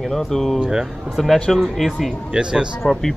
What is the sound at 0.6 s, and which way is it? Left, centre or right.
Speech, centre.